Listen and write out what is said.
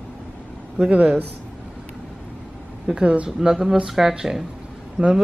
Look at this. Because nothing but scratching. Nothing.